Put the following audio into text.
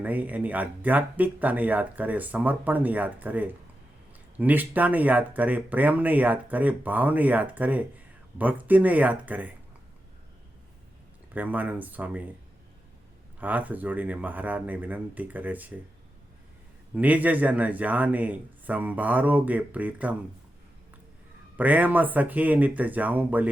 નહીં, એની આધ્યાત્મિકતાને યાદ કરે, સમર્પણને યાદ કરે, નિષ્ઠાને યાદ કરે, પ્રેમને યાદ કરે, ભાવને યાદ કરે, ભક્તિને યાદ કરે. પ્રેમાનંદ સ્વામી હાથ જોડીને મહારાજને વિનંતી કરે છે, નિજ જન જાને સંભારોગે પ્રીતમ, પ્રેમ સખી નિત જાઉં બલિ.